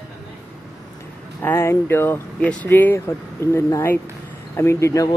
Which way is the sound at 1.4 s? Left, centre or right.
Left.